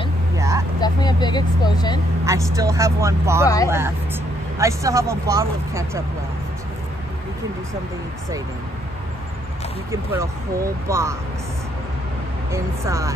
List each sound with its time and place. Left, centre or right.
0.4 s vehicle: centre
0.7 s speech: centre
2.2 s speech: centre
3.4 s speech: centre
3.7 s speech: centre
9.8 s speech: centre
12.4 s speech: centre